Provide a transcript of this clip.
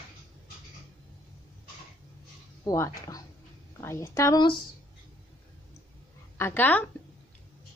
4. Ahí estamos. Acá.